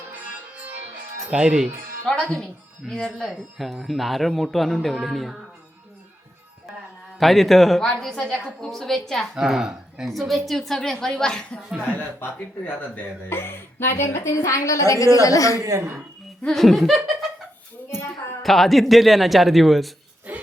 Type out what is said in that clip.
काय रे? सोडा तुम्ही, मी धरलंय. हा, नारळ मोठं आणून ठेवले नाही. काय देत? वाढदिवसाच्या खूप खूप शुभेच्छा. हा, thank you. शुभेच्छुक सगळे परिवार. पाकिट तरी हातात द्यायला. नाही, त्यांना त्यांनी सांगलेलं, त्यांना दिलेलं. आधीच दिले ना 4 दिवस.